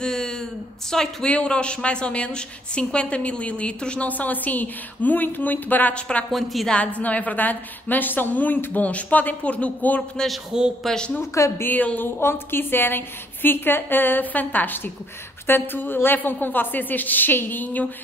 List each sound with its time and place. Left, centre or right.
0.0 s a sound: centre
0.9 s a woman's voice: centre
1.3 s a woman's voice: left
4.1 s a woman's voice: left
5.9 s a woman's voice: left
6.3 s a woman's voice: centre
7.0 s a woman's voice: left
10.5 s speech: centre
11.3 s a woman's voice: left
11.6 s a woman's voice: left
12.2 s a woman's voice: left